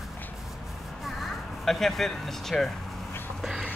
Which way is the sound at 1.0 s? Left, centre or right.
Centre.